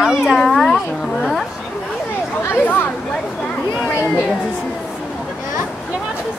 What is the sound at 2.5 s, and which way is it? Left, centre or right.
Speech, left.